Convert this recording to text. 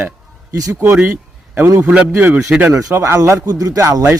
কিছু করি এমন উপলব্ধি হইব সেটা নয়, সব আল্লাহর কুদরতে আল্লাহ।